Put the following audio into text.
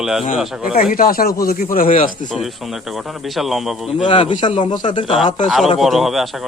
চলে আসবে আশা করা যায়। এটা হিটা আসার উপযোগী করে হয়ে আসতেছে। খুবই সুন্দর একটা গঠন, বিশাল লম্বা প্রকৃতির গরু। হ্যাঁ, বিশাল লম্বা স্যার, দেখতে হাত পায়ে চড়া কত। আরো বড় হবে আশা।